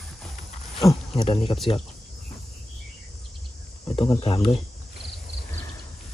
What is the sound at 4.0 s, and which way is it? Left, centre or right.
Speech, left.